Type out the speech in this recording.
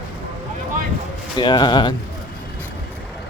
Yan.